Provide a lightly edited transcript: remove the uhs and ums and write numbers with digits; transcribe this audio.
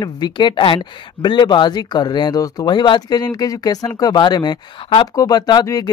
Wicket and बल्लेबाजी कर रहे हैं दोस्तों। वही बात करें इनके एजुकेशन के बारे में, आपको बता दूं।